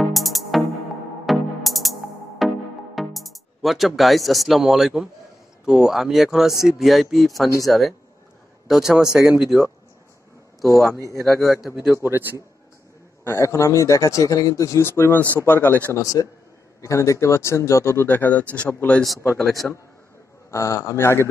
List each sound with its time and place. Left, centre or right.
0.1 s music: centre
5.7 s speech: centre
10.9 s speech: right
11.2 s speech: centre
12.0 s a man's voice: right
13.2 s speech: left
15.9 s a man's voice: left
18.0 s speech: left
19.3 s speech: centre
20.5 s speech: left